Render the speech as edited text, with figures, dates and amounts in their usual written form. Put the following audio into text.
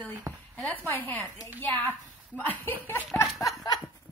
And that's my hand. Yeah.